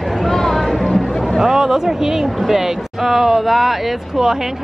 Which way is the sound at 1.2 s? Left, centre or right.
Centre.